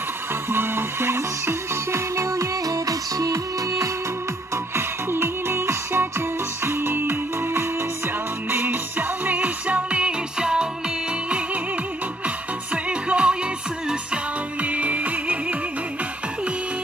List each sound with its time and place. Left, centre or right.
0.3 s music: right
4.7 s music: right